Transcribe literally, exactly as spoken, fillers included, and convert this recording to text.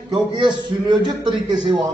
क्योंकि ये सुनियोजित तरीके से वहां।